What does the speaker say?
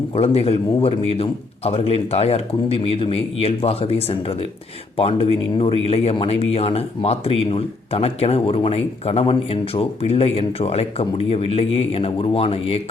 குழந்தைகள் மூவர் மீதும் அவர்களின் தாயார் குந்தி மீதுமே இயல்பாகவே சென்றது. பாண்டுவின் இன்னொரு இளைய மனைவியான மாத்ரியினுள் தனக்கென ஒருவனை கணவன் என்றோ பிள்ளை என்றோ அழைக்க முடியவில்லையே என உருவான ஏக்கம்.